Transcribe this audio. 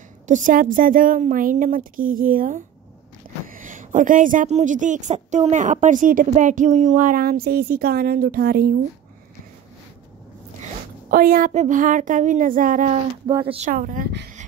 तो उससे आप ज़्यादा माइंड मत कीजिएगा। और गाइस आप मुझे देख सकते हो, मैं अपर सीट पे बैठी हुई हूँ, आराम से इसी का आनंद उठा रही हूँ। और यहाँ पे बाहर का भी नज़ारा बहुत अच्छा हो रहा है।